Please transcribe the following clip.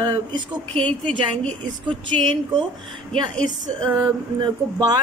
इसको खींचते जाएंगे, इसको चेन को या इस को बार।